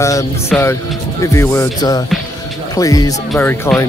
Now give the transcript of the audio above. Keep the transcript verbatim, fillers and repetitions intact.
Um, so if you would uh, please very kindly.